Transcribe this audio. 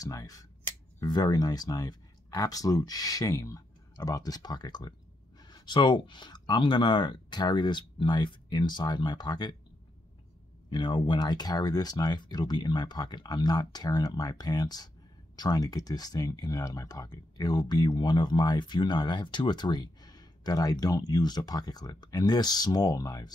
Knife. Very nice knife. Absolute shame about this pocket clip. So I'm gonna carry this knife inside my pocket. You know, when I carry this knife, it'll be in my pocket. I'm not tearing up my pants trying to get this thing in and out of my pocket. It will be one of my few knives. I have two or three that I don't use the pocket clip, and they're small knives.